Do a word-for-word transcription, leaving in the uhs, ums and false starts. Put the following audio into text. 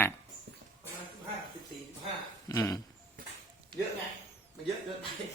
ประมาณสิบห้าสิบสี่สิบห้า อืม เยอะไง มันเยอะเกินไป